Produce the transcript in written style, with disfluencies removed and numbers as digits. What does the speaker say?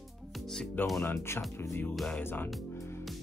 sit down and chat with you guys and